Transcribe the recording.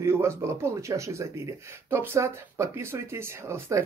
И у вас была полная чаша изобилия. Топ-сад, подписывайтесь, ставьте.